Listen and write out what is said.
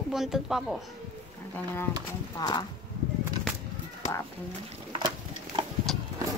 Buntot pa po. Ganyan lang po yung paa. Yung paa po niya.